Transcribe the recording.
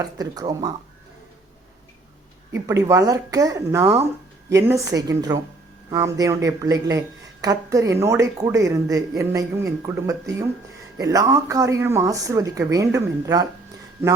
வளர்த்திருக்கிறோமா? இப்படி வளர்க்க நாம் என்ன செய்கின்றோம்? ஆம், தேவனுடைய பிள்ளைகளே, கர்த்தர் என்னோட கூட இருந்து என்னையும் என் குடும்பத்தையும் எல்லா காரியங்களும் ஆசீர்வதிக்க வேண்டும் என்றால்.